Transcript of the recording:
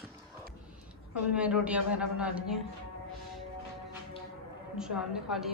अभी मैंने रोटियां वगैरह बना ली हैं, शाम ने खा ली।